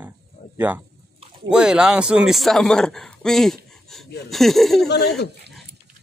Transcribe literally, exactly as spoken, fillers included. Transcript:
Ya. Woi, langsung disambar. Wih. Mana itu?